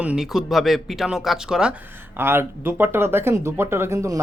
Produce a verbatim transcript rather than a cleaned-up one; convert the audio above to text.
নিখুঁতভাবে পিটানো কাজ করা। আর দুপাট্টাটা দেখেন, দুপাট্টাটা কিন্তু।